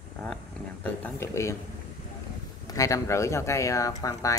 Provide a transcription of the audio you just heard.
Đó, 1480 yên. 250 cho cây khoan tay.